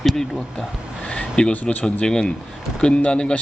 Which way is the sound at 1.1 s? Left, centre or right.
Centre.